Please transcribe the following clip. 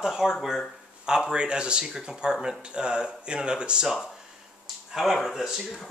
The hardware operate as a secret compartment in and of itself. However, the secret